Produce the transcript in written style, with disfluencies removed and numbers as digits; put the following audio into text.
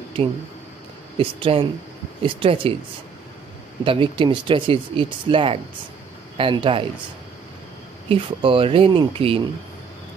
Victim stretches its legs and dies. If a reigning queen.